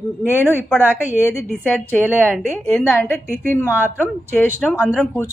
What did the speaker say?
నేను ఇప్పటిదాకా ఏది డిసైడ్ చేయలే అండి. ఏంటంటే టిఫిన్ మాత్రం చేసినాం, అందరం కూర్చొని.